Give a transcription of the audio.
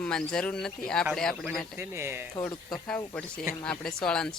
જમવાની જરૂર નથી. આપણે આપણી માટે થોડુંક તો ખાવું પડશે એમ. આપણે સોળાનું.